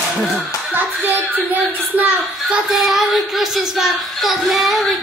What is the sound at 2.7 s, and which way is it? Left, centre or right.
Speech, centre.